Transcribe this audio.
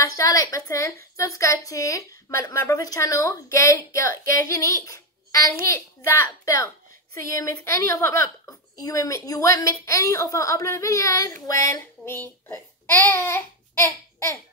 Smash that like button, subscribe to my brother's channel, Gay Unique, and hit that bell so you miss any of our you won't miss any of our uploaded videos when we post.